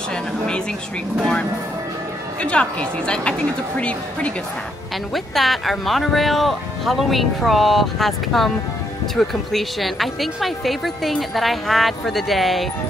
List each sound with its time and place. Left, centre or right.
2.4 s a woman's voice: centre
5.1 s speech: centre